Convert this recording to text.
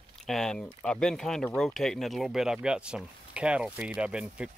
And I've been kind of rotating it a little bit. I've got some cattle feed I've been